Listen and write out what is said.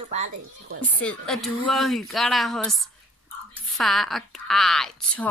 Sidder du og hygger dig hos far og... Ej,